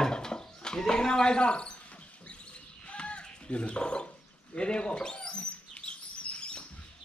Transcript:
ये देखना भाई साहब, ये देखो।